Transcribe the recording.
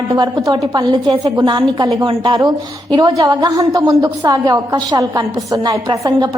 Work తోటి పనులు చేసే గుణాన్ని కలిగి ఉంటారు. ఈరోజు అవగాహనతో ముందుకు సాగే అవకాశాలు కనిపిస్తున్నాయి. ప్రసంగ.